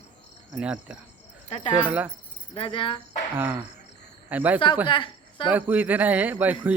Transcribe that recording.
आणि आत्या. टाटा. सोडाला. दादा. हां, आणि बायको पण. बायको इथे नाही आहे, बायको.